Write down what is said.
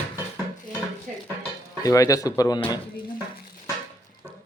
ఇవైతే సూపర్ ఉన్నాయి.